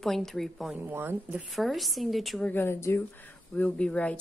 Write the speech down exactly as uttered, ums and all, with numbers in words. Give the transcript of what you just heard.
Point three point one, the first thing that you are gonna do will be write.